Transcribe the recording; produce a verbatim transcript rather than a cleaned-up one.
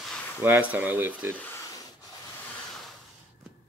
Last time I lifted.